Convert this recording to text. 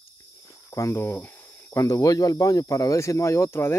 Cuando voy yo al baño para ver si no hay otro adentro.